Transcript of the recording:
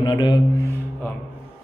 Another.